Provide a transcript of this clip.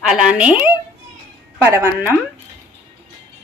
అలానే పరవన్నం.